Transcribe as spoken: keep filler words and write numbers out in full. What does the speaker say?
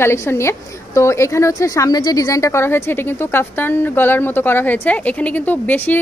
Collection নিয়ে। তো এখানে হচ্ছে সামনে যে ডিজাইনটা করা হয়েছে এটা কিন্তু কাফতান গলার মতো করা হয়েছে। এখানে কিন্তু বেশি।